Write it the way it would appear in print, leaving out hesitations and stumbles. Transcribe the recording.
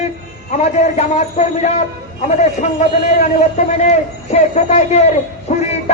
আমাদের জামাত কর্মীরা আমাদের সংগঠনের আনুগত্য মেনে সে টোকাইদের ছুরি।